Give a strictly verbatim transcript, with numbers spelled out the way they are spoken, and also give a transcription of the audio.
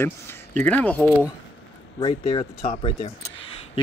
You're gonna have a hole right there at the top, right there. You're